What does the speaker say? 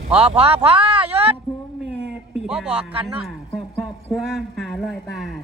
พอพอพอหยุด พ่อพงแม่ปีดา บ่บอกกันเนาะ ครอบครัว500 บาท